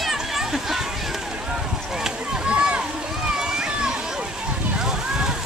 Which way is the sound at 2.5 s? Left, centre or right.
Right.